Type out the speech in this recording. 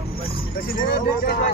कशी ले रहे?